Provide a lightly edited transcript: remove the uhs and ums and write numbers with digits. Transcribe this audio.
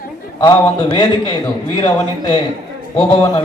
ಆ ಒಂದು ವೇದಿಕೆ ಇದು ವೀರ ವನಿತೆ ಓಬವ್ವನ.